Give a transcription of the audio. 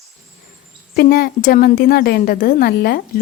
പിന്നെ ജമന്തി നടേണ്ടത് നല്ല